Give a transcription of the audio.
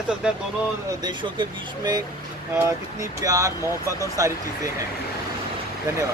चलता है दोनों देशों के बीच में कितनी प्यार मोहब्बत और सारी चीज़ें हैं। धन्यवाद।